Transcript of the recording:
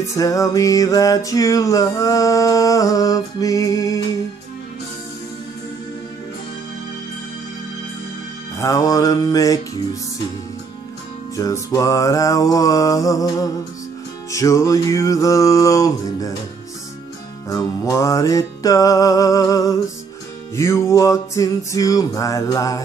Tell me that you love me. I wanna make you see just what I was, show you the loneliness and what it does. You walked into my life.